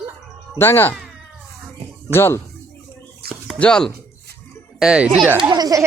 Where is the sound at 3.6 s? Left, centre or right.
Centre.